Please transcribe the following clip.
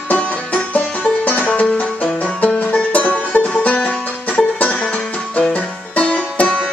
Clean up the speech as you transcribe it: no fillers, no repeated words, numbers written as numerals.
(no speech)